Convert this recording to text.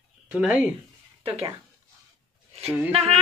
तू नहीं तो क्या? नहा।